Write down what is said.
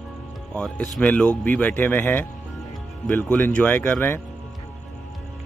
और इसमें लोग भी बैठे हुए हैं, बिल्कुल एंजॉय कर रहे हैं।